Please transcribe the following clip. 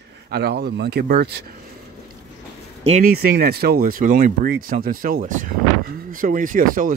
Out of all the monkey birds, anything that's soulless would only breed something soulless. So when you see a soulless